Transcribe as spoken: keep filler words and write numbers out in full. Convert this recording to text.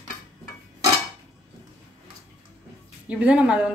இப்படி தான் நம்ம அதை வந்து.